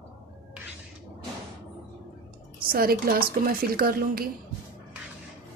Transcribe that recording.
सारे ग्लास को मैं फिल कर लूँगी।